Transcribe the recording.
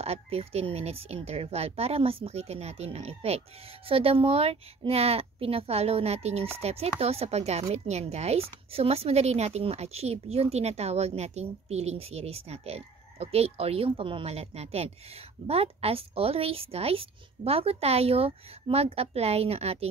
At 15 minutes interval para mas makita natin ang effect. So, the more na pina-follow natin yung steps nito sa paggamit niyan, guys, so mas madali nating ma-achieve yung tinatawag nating peeling series natin. Okay? Or yung pamamalat natin. But as always, guys, bago tayo mag-apply ng ating